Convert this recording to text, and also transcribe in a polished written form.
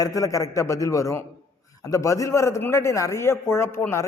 நேரத்தில் கரெக்டாக பதில் வரும். அந்த பதில் வர்றதுக்கு முன்னாடி நிறைய குழப்பம், நிறைய.